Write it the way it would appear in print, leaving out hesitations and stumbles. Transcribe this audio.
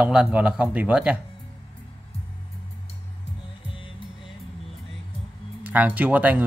Long lanh gọi là không tì vết nha. Hàng chưa qua tay người.